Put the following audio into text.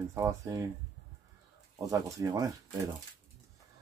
Pensaba hacer otra cosilla con él, pero...